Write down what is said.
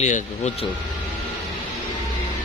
আসবে প্রচুর।